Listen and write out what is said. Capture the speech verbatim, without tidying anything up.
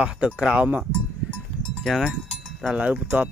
ទៅក្រោមអញ្ចឹងណាតែឥឡូវបន្ទាប់។